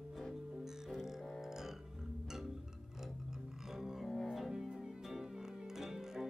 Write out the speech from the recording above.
(no speech)